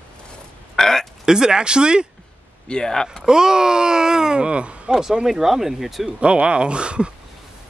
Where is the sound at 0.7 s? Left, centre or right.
Centre.